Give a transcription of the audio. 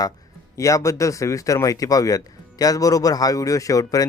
याबद्दल सविस्तर माहिती पाहूयात. त्याचबरोबर हा व्हिडिओ शेवटपर्यंत.